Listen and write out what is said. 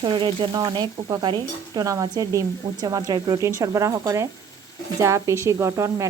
শরীরের জন্য অনেক উপকারী। টোনা মাছের ডিম উচ্চমাত্রায় প্রোটিন সরবরাহ করে, যা পেশি গঠন।